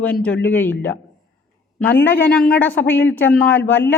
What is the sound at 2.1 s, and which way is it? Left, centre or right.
Speech, centre.